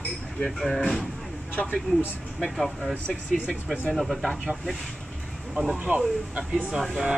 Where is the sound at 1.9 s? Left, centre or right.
Left.